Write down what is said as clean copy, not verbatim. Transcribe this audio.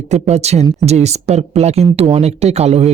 দেখতে পাচ্ছেন যে স্পার্ক প্লাগ কিন্তু অনেকটাই কালো হয়ে।